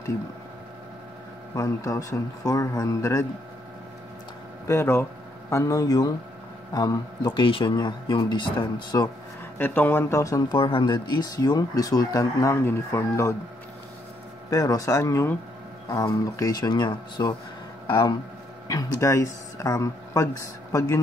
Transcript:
1,400. Pero, ano yung location niya, yung distance? So, itong 1,400 is yung resultant ng uniform load. Pero, saan yung location niya? So, guys, pag